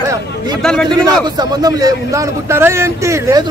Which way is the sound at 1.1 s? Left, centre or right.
Centre.